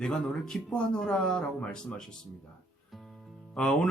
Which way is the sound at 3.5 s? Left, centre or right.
Centre.